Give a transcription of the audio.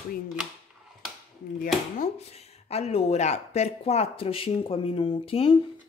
Quindi andiamo. Allora, per 4-5 minuti.